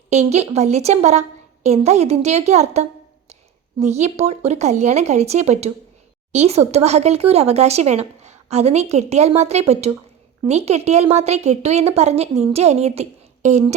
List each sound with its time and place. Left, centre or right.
0.1 s speech: right